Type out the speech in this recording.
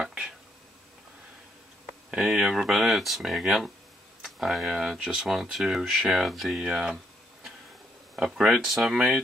Hey everybody, it's me again. I just wanted to share the upgrades I've made.